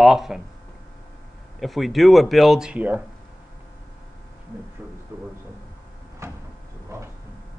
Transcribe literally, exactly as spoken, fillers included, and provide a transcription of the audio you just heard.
Often. If we do a build here, make sure this door is open. It's a rust.